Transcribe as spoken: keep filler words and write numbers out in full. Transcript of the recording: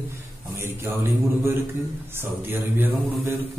அமெரிக்காவிலையும் குடும்பம் இருக்கு, சவுதி அரேபியாவிலும் குடும்பம் இருக்கு.